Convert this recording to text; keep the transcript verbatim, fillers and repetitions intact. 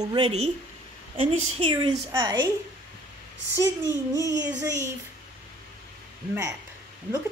Already, and this here is a Sydney New Year's Eve map. And look at